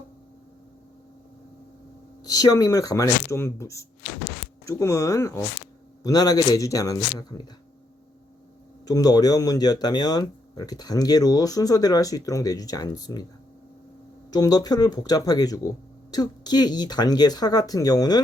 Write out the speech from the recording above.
시험임을 감안해서 조금은 무난하게 내주지 않았나 생각합니다. 좀 더 어려운 문제였다면 이렇게 단계로 순서대로 할 수 있도록 내주지 않습니다. 좀 더 표를 복잡하게 주고 특히 이 단계 4 같은 경우는.